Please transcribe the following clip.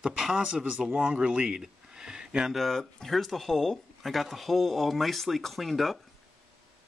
The positive is the longer lead. And here's the hole. I got the hole all nicely cleaned up.